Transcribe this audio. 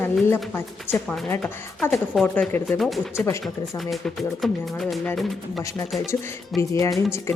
നല്ല പച്ചപ്പാണ് കേട്ടോ. അതൊക്കെ ഫോട്ടോ ഒക്കെ എടുത്തപ്പോൾ ഉച്ചഭക്ഷണത്തിന് സമയം കുട്ടികൾക്കും ഞങ്ങളും എല്ലാവരും ഭക്ഷണം കഴിച്ചു. ബിരിയാണിയും ചിക്കൻ.